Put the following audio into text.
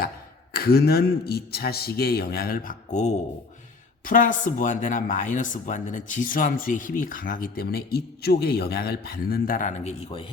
근은 2차식의 영향을 받고 플러스 무한대나 마이너스 무한대는 지수함수의 힘이 강하기 때문에 이쪽에 영향을 받는다라는 게 이거의.